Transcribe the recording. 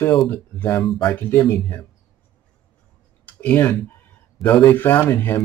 them by condemning him. And though they found in him